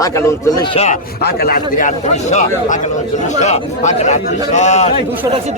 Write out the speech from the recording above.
আকাল 3900, আকাল 38, 3800, আকাল 3900, আকাল 3800।